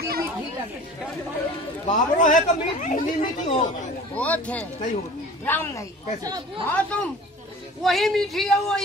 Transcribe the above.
मीठी लगे। बाबरो है तो मीठी हो। होत है। नहीं हो। राम नहीं। कैसे? हाँ, तुम वही मीठी है, वही।